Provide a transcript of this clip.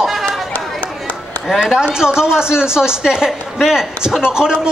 男女問わず、そしてね、その子供。